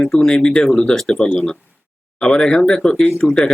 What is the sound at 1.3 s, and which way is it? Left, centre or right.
Speech, centre.